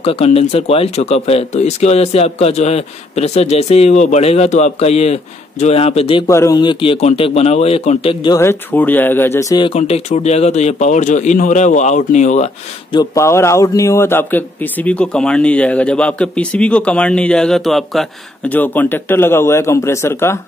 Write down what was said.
आपका condenser coil choke up है। तो इसकी वजह से आपका जो है प्रेशर जैसे ही वो बढ़ेगा तो आपका ये जो यहाँ पे देख पा रहे होंगे कि ये कॉन्टेक्ट बना हुआ है, ये कॉन्टेक्ट जो है छूट जाएगा। जैसे ये कॉन्टेक्ट छूट जाएगा तो ये पावर जो इन हो रहा है वो आउट नहीं होगा। जो पावर आउट नहीं होगा तो आपके पीसीबी को कमांड नहीं जाएगा। जब आपके पीसीबी को कमांड नहीं जाएगा तो आपका जो कॉन्टेक्टर लगा हुआ है कंप्रेसर का